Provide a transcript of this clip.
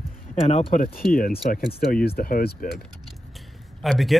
And I'll put a T in so I can still use the hose bib. I begin